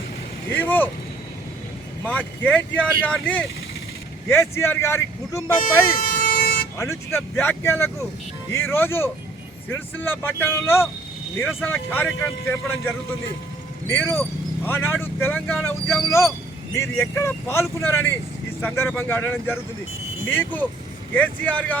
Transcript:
నీవు మా కేటీఆర్ గారిని, కేసీఆర్ గారి కుటుంబంపై అనుచిత వ్యాఖ్యలకు ఈరోజు సిరిసిల్ల పట్టణంలో నిరసన కార్యక్రమం చేపట్టడం జరుగుతుంది. మీరు ఆనాడు తెలంగాణ ఉద్యమంలో మీరు ఎక్కడ పాల్గొన్నారని ఈ సందర్భంగా అడగడం జరుగుతుంది. మీకు కేసీఆర్ గారు.